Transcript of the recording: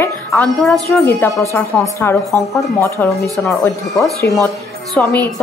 আন্তঃৰাষ্ট্ৰীয় গীতা প্ৰচাৰ সংস্থা আৰু শংকৰ মঠ আৰু মিছনৰ অধ্যক্ষ শ্ৰীমৎ স্বামী।